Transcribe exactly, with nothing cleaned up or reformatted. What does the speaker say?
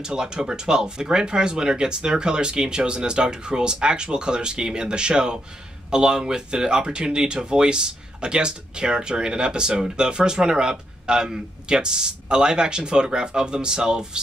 Until October twelfth. The grand prize winner gets their color scheme chosen as Doctor Cruel's actual color scheme in the show, along with the opportunity to voice a guest character in an episode. The first runner-up um, gets a live-action photograph of themselves.